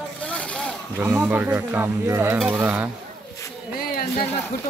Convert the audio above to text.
गोलंबर का काम जो है हो रहा है।